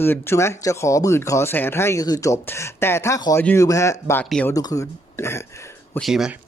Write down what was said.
นใช่ไหมจะขอหมื่นขอแสนให้ก็คือจบ แต่ถ้าขอยืมฮะ บาทเดียวต้องคืนนะฮะโอเคไหม